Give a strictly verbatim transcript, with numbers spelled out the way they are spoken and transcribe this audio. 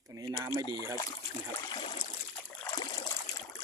ตรงนี้น้ำไม่ดีครับนะครับ